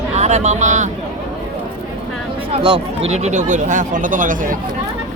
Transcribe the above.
আরে মামা, লও ভিডিও টিডিও করো। হ্যাঁ, ফোনটা তোমার কাছে রাখো।